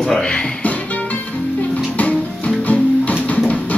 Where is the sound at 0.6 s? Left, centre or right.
Left.